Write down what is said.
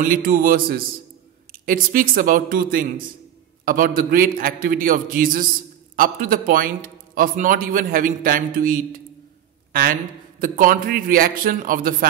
Only two verses. It speaks about two things, about the great activity of Jesus up to the point of not even having time to eat, and the contrary reaction of the